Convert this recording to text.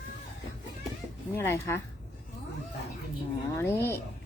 นี่อะไรคะ อ๋อ นี่